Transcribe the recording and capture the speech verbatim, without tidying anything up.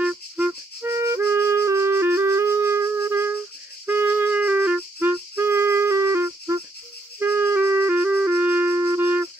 (no speech)